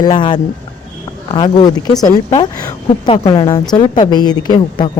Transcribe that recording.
ಎಲ್ಲ ಆಗೋದಕ್ಕೆ ಸ್ವಲ್ಪ ಉಪ್ಪು ಹಾಕೊಳ್ಳೋಣ. ಒಂದು ಸ್ವಲ್ಪ ಬೇಯೋದಕ್ಕೆ ಉಪ್ಪು.